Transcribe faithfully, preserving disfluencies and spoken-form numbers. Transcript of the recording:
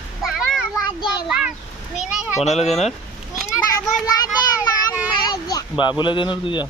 बाबूला देणार. कोणाला देणार? बाबूला देणार माझ्या. बाबूला देणार तुझ्या.